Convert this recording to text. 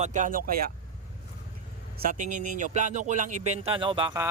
Magkano kaya? Sa tingin ninyo? Plano ko lang ibenta, no? Baka